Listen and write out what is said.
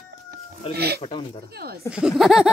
अलिक मुख फटाउनु तर।